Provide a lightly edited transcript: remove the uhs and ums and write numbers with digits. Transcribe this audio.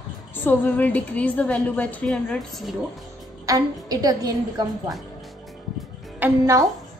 So we will decrease the value by 300, 0, and it again become 1. And now